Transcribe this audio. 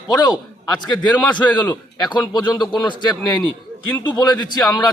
পরেও আজকে 1.5 মাস হয়ে গেল, এখন পর্যন্ত কোনো স্টেপ নেয়নি। কিন্তু বলে দিচ্ছি, আমরা।